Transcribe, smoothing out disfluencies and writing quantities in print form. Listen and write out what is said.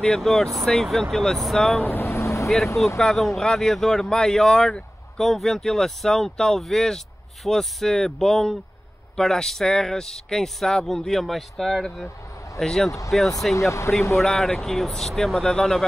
Radiador sem ventilação, ter colocado um radiador maior com ventilação talvez fosse bom para as serras. Quem sabe um dia mais tarde a gente pensa em aprimorar aqui o sistema da Dona.